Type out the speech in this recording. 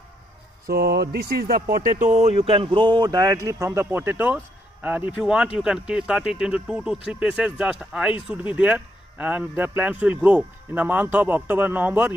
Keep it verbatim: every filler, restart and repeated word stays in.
So this is the potato you can grow directly from the potatoes, and if you want you can cut it into two to three pieces. Just eye should be there and the plants will grow in the month of October, November.